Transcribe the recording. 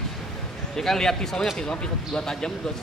Jadi kan lihat pisaunya, pisau dua tajam, dua.